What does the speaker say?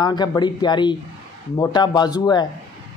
आंख है बड़ी प्यारी, मोटा बाजू है।